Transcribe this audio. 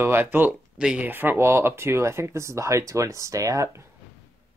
So I built the front wall up to, I think this is the height it's going to stay at.